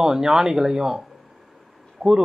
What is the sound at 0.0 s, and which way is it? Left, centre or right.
Speech, centre.